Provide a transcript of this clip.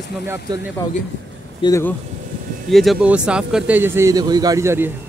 Snow में आप चल नहीं पाओगे। ये देखो, ये जब वो साफ़ करते हैं, जैसे ये देखो ये गाड़ी जा रही है।